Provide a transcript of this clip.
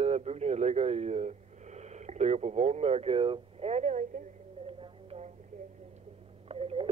Den her bygning, der ligger på Vognmagergade. Ja, det er rigtigt.